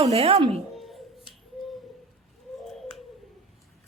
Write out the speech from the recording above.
लावलंय आम्ही.